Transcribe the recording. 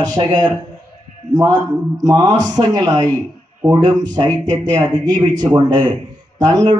കർഷകർ മാസങ്ങളായി കൊടും ശൈത്യത്തെ അതിജീവിച്ചുകൊണ്ട് തങ്ങളുടെ.